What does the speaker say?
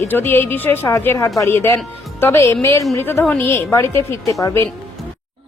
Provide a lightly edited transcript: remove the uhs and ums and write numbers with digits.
যদি এই বিষয়ে সাহায্যের হাত বাড়িয়ে দেন, তবে মেয়ের মৃতদেহ নিয়ে বাড়িতে ফিরতে পারবেন।